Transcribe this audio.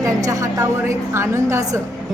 त्यांच्या हातावर एक आनंदाचं.